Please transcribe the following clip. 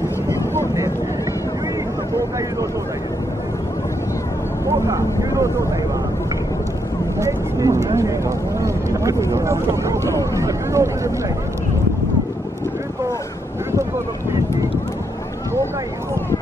日本で唯一の降下誘導小隊です。降下誘導小隊は、事前に選任して、の降下を誘導する部隊です。ルート、風速を特定し、降下員を。